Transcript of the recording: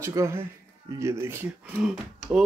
चुका है, ये देखिए।